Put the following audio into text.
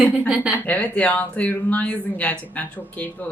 Evet ya, alta yorumlar yazın, gerçekten çok keyifli oluyor.